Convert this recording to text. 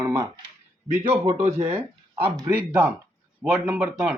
3માં. બીજો ફોટો છે આ બ્રિજધામ, વોર્ડ નંબર 3.